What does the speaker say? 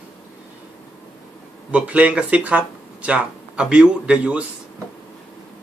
บทเพลงกระซิบครับ จาก Abuse the Use.